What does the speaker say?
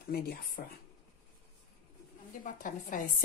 Mede afra. Mede butter no fra.